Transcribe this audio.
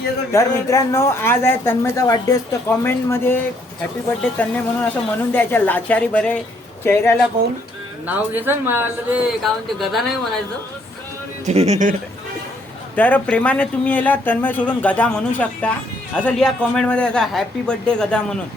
तर मित्रांनो, आज आहे तन्मयचा वाढदिवस, तर कॉमेंटमध्ये हॅपी बर्थडे तन्मय म्हणून असं म्हणून द्यायच्या लाचारी बरे चेहऱ्याला पाहून. नाव घेतं मला ते काय म्हणते, गदा नाही म्हणायचं. तर प्रेमाने तुम्ही याला तन्मय सोडून गदा म्हणू शकता. असं लिहा कॉमेंटमध्ये आता हॅपी बर्थडे गदा म्हणून.